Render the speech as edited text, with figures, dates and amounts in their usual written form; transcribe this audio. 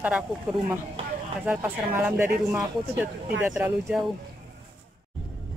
Ntar aku ke rumah. Asal pasar malam dari rumah aku tuh tidak terlalu jauh.